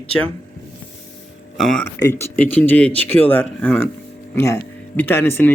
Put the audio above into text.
Çekeceğim. Ama ikinciye çıkıyorlar hemen. Yani bir tanesini.